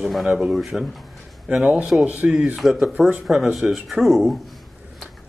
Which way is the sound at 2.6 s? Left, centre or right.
Centre.